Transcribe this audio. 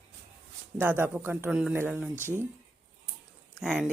దాదాపు ఒక 2 నెలల నుంచి. అండ్.